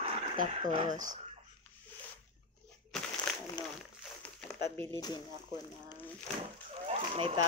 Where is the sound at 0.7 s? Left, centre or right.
Right.